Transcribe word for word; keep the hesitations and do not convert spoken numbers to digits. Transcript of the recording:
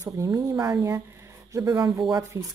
Dosłownie minimalnie, żeby Wam było łatwiej.